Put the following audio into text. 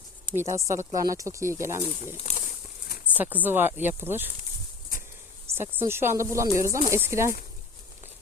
Mide hastalıklarına çok iyi gelen bir sakızı var, yapılır. Sakızını şu anda bulamıyoruz ama eskiden.